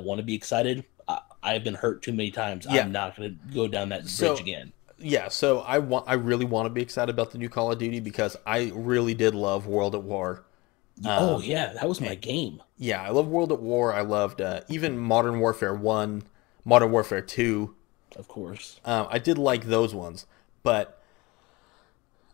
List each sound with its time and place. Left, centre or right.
0.0 s speech: centre